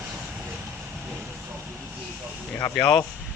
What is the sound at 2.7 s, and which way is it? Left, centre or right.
Speech, centre.